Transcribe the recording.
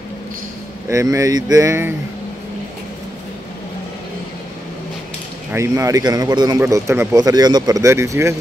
MID. Ay, marica, no me acuerdo el nombre del hotel, me puedo estar llegando a perder. Y si ves,